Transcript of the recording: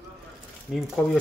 Min kow.